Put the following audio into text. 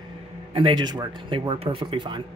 And they just work. They work perfectly fine.